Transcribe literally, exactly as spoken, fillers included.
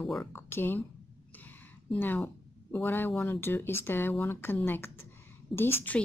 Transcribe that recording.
Work. Okay, now what I want to do is that I want to connect these three.